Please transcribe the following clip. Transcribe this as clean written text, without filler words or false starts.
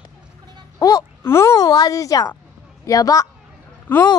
お、もう終わるじゃん。やば。もう。